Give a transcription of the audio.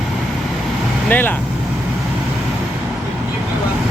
นี่ล่ะ